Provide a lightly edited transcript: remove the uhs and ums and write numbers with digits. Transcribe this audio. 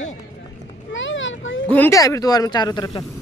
घूमते हैं फिर दोबारा में चारों तरफ चल।